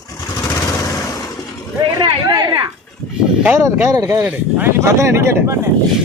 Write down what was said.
கயிறு கயிறு கயிறு சத்தம் நிக்கட்டு.